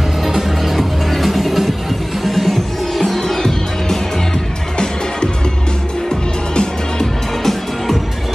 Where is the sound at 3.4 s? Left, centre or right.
Centre.